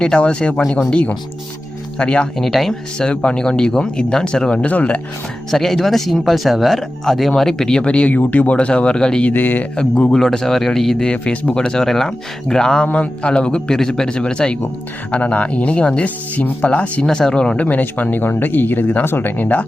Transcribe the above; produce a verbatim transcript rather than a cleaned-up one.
Eight hours save பண்ணி கொண்டிருக்கும். சரியா? Any time save பண்ணி கொண்டிருக்கும். இதுதான் சர்வர்னு சொல்கிறேன். சரியா? இது வந்து சிம்பிள் சர்வர். அதே மாதிரி பெரிய பெரிய யூடியூபோட சர்வர்கள் இது, கூகுளோட சர்வர்கள் இது, ஃபேஸ்புக்கோட சர்வர் எல்லாம் கிராமம் அளவுக்கு பெருசு பெருசு பெருசாக இருக்கும். ஆனால் நான் இன்னைக்கு வந்து சிம்பிளாக சின்ன சர்வர் வந்து மேனேஜ் பண்ணி கொண்டு இருக்கிறதுக்கு தான் சொல்கிறேன். ஏண்டா?